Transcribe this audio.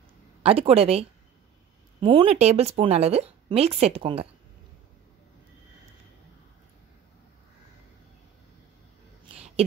அது கூடவே 3 table spoon அளவு மில்க் சேர்த்துக்கோங்க.